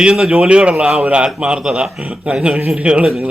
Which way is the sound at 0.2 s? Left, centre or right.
Centre.